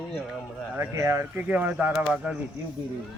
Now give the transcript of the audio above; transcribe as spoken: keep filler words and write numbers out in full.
અરે કે કે કે હવે તારા વગર વિધિ ઊભી રહી.